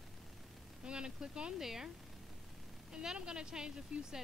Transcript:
I'm going to click on there, and then I'm going to change a few settings.